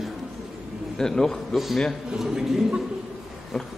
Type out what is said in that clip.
Nee, nog meer. Nog 'n bietjie. Nog.